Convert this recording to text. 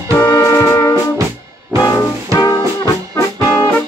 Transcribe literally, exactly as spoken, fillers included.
(no speech)